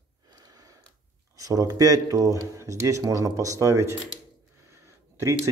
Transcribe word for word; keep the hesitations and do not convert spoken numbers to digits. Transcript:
сорок пять, то здесь можно поставить тридцать.